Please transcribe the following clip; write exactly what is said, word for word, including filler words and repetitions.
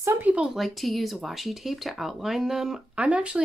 Some people like to use washi tape to outline them. I'm actually